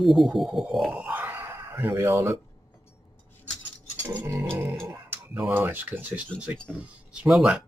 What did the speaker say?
Ooh, here we are, look. Nice consistency. Smell that.